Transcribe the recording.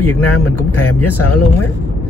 Việt Nam mình cũng thèm dễ sợ luôn á.